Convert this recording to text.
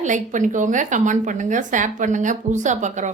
Like பண்ணிக்கோங்க, comment பண்ணுங்கள், share பண்ணுங்கள். புதுசாக பார்க்குறவங்க.